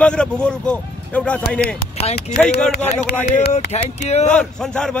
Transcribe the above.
समग्र भूगोलको एउटा चाहिने क्षयीकरण गर्नको लागि संसार।